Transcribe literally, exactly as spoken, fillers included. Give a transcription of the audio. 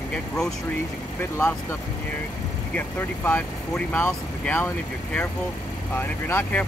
Get groceries, you can fit a lot of stuff in here. You get thirty-five to forty miles to the gallon if you're careful. Uh, and if you're not careful,